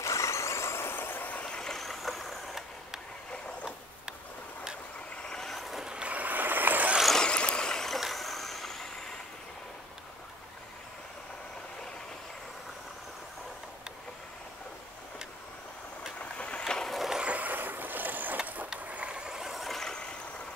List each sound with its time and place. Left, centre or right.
0.0 s vehicle: left
1.4 s vehicle: centre
5.1 s vehicle: centre
5.9 s vehicle: right
7.2 s stream: centre
8.0 s vehicle: centre
16.2 s a sound: centre
17.2 s vehicle: right; by 20.0 s centre